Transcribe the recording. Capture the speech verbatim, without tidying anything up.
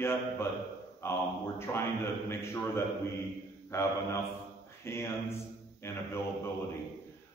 Yet, but um, we're trying to make sure that we have enough hands and availability.